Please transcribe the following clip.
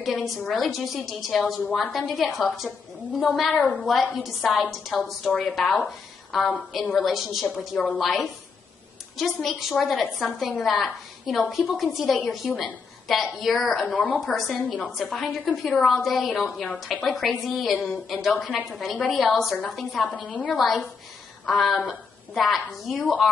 Giving some really juicy details. You want them to get hooked, no matter what you decide to tell the story about in relationship with your life. Just make sure that it's something that, you know, people can see that you're human, that you're a normal person. You don't sit behind your computer all day. You don't, type like crazy and don't connect with anybody else, or nothing's happening in your life. That you